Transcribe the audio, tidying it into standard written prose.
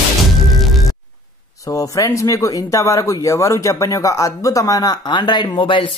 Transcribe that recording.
So friends, మీకు ఇంతవరకు ఎవరు చెప్పని ఒక అద్భుతమైన ఆండ్రాయిడ్ మొబైల్.